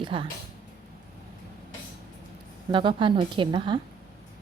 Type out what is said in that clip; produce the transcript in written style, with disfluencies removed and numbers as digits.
ค่ะ แล้วก็พันหัวเข็มนะคะ